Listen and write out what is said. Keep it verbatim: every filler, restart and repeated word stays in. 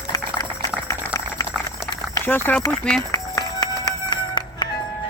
Siostra, puść mnie.